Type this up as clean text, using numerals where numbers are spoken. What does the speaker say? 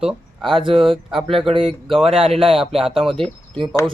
आज आपल्याकडे गवारे आलेला आहे आपल्या हातामध्ये, तुम्ही पाहू.